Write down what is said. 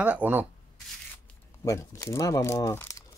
O no. Bueno, sin más, vamos a.